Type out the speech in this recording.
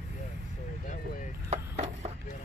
Yeah, so that way.